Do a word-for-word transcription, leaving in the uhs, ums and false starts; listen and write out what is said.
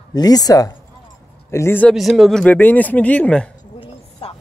Lisa. Liza bizim öbür bebeğin ismi değil mi? Bu Lisa.